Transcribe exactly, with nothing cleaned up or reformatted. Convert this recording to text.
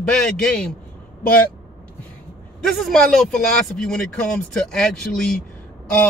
Bad game, but this is my little philosophy when it comes to actually uh,